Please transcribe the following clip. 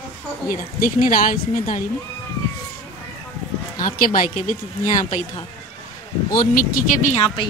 ये रहा, दिख नहीं रहा इसमें दाढ़ी में। आपके भाई के भी यहाँ पे ही था और मिक्की के भी यहाँ पे।